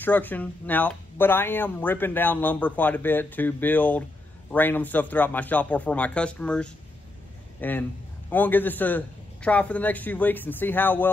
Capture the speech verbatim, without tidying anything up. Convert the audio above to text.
Construction now, but I am ripping down lumber quite a bit to build random stuff throughout my shop or for my customers. And I'm gonna give this a try for the next few weeks and see how well.